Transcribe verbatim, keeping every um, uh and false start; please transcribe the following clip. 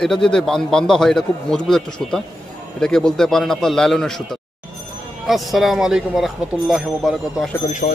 এটা যদি বান্ধা হয়, এটা খুব মজবুত একটা সুতা, এটাকে বলতে পারেন আপনার লাইলনের সুতা। আসসালামু আলাইকুম রহমতুল্লাহ ওবারাকাতুহু। আশা করি সবাই।